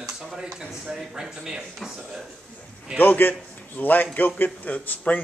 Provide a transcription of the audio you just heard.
If somebody can say, bring to me a piece of it. Go get spring.